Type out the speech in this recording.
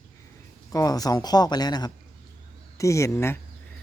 ก็สองคอกไปแล้วนะครับ ที่เห็นนะ